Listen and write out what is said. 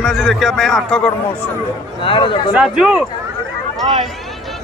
ଆଜି ଦେଖିବା ପାଇଁ ଆଠଗଡ଼ ମହୋତ୍ସବ। ରାଜୁ।